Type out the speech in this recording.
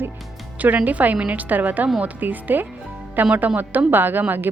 చూడండి, 5 మినిట్స్ తర్వాత మూత తీస్తే టమోటా మొత్తం బాగా మగ్గి.